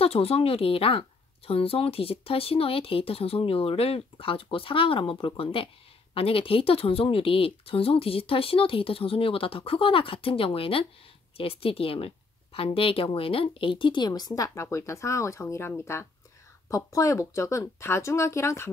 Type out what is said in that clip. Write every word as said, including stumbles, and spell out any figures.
전송률이랑 전송 디지털 신호의 데이터 전송률을 가지고 상황을 한번 볼 건데, 만약에 데이터 전송률이 전송 디지털 신호 데이터 전송률보다 더 크거나 같은 경우에는 에스티디엠을, 반대의 경우에는 에이티디엠을 쓴다라고 일단 상황을 정의를 합니다. 버퍼의 목적은 다중학이랑.